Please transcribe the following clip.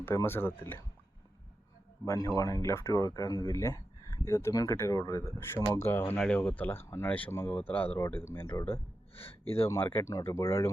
Famous ಇರುತ್ತೆ ಇಲ್ಲಿ. ಬನ್ನಿ ಹೋಗೋಣ. ಹಿಂಗೆ ಲೆಫ್ಟಿಗೆ ಹೋಗ್ಕಂದ್ವಿ ಇಲ್ಲಿ. ಇದು ತುಮ್ಮಿನಕಟ್ಟೆ ರೋಡ್ ರೀ ಇದು. ಶಿವಮೊಗ್ಗ ಹೊನ್ನಾಳಿ ಹೋಗುತ್ತಲ್ಲ, ಹೊನ್ನಾಳಿ ಶಿವಮೊಗ್ಗ ಹೋಗುತ್ತಲ್ಲ, ಅದು ರೋಡ್ ಇದು, ಮೇನ್ ರೋಡ್. ಇದು ಮಾರ್ಕೆಟ್ ನೋಡ್ರಿ, ಬಳ್ಳೊಳ್ಳಿ.